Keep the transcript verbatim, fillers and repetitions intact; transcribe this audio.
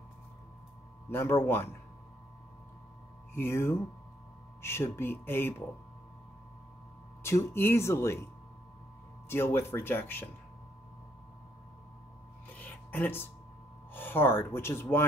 Number one, you should be able to easily deal with rejection. And it's hard, which is why